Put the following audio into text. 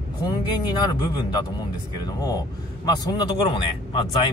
根源になる部分だと思うんですけれども、まあそんなところもね、まあ財